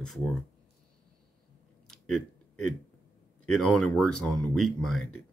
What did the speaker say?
For it only works on the weak-minded.